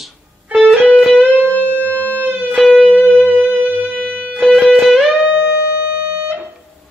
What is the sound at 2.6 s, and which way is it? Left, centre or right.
Music, left.